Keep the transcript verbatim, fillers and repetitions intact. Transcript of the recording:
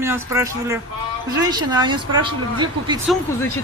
Меня спрашивали женщины, они спрашивали, где купить сумку за